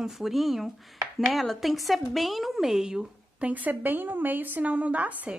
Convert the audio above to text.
Um furinho nela, tem que ser bem no meio. Tem que ser bem no meio, senão não dá certo.